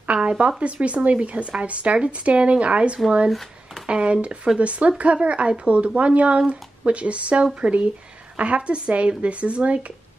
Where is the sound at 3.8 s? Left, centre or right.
Right.